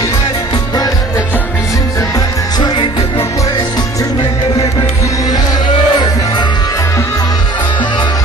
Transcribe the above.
Well, the time seems to trying different ways to make a living.